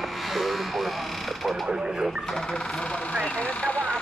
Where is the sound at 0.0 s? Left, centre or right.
Centre.